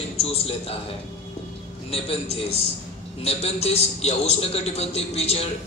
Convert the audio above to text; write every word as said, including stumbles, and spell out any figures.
चूस लेता है। नेपेंथिस। नेपेंथिस या उष्णकटिबंधीय पिचर।